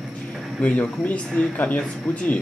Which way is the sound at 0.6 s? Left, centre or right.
Left.